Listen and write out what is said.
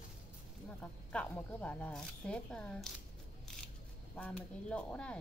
Mà có cọng mà cứ bảo là xếp qua mấy cái lỗ đây.